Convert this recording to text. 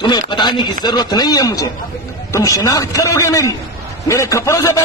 तुम्हें बताने की जरूरत नहीं है मुझे, तुम शिनाख्त करोगे मेरी, मेरे कपड़ों से।